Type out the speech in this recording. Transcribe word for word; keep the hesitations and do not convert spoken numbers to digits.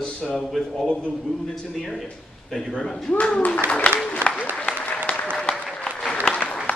Uh, with all of the woo that's in the area. Thank you very much.